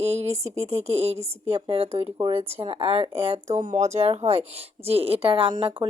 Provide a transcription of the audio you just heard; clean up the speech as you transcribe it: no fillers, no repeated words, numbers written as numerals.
এই রেসিপি থেকে এই রেসিপি আপনারা তৈরি করেছেন, আর এত মজার হয় যে এটা রান্না করলে।